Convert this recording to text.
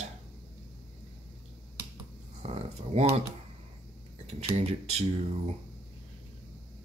If I want, I can change it to